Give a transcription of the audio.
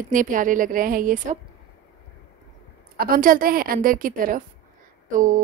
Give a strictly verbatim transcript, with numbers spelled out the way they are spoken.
कितने प्यारे लग रहे हैं ये सब। अब हम चलते हैं अंदर की तरफ। तो।